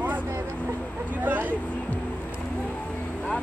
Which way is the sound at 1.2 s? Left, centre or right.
Right.